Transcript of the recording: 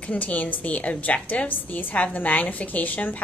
Contains the objectives. These have the magnification